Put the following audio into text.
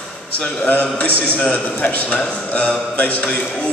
So this is the Patch Slam. Basically, all